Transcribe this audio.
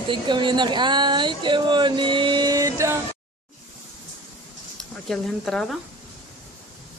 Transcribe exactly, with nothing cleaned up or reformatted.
Estoy comiendo. Ay, qué bonita. Aquí es la entrada.